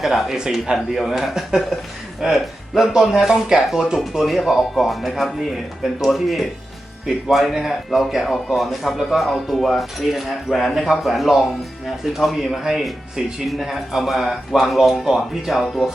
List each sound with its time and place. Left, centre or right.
0.0 s a man's voice: centre
15.6 s speech: centre